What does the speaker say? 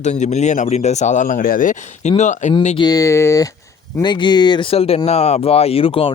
Million அப்படின்றது சாதாரணம் கிடையாது. இன்னும் இன்னைக்கு ரிசல்ட் என்னவா இருக்கும்?